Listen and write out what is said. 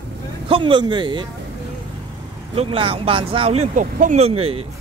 Không ngừng nghỉ. Lúc nào cũng bàn giao liên tục không ngừng nghỉ.